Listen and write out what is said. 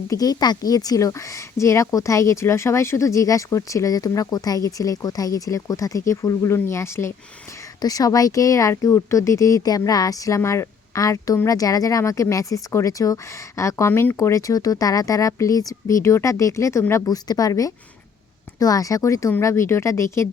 দিকেই তাকিয়েছিল যে এরা কোথায় গেছিলো। সবাই শুধু জিজ্ঞাসা করছিল যে তোমরা কোথায় গেছিলে, কোথায় গেছিলে, কোথা থেকে ফুলগুলো নিয়ে আসলে। তো সবাইকে আর কি উত্তর দিতে দিতে আমরা আসলাম। আর আর তোমরা যারা যারা আমাকে মেসেজ করেছো, কমেন্ট করেছো, তো তারা তারা প্লিজ ভিডিওটা দেখলে তোমরা বুঝতে পারবে। তো আশা করি তোমরা ভিডিওটা দেখে।